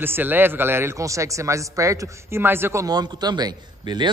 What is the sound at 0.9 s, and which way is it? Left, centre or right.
Speech, right.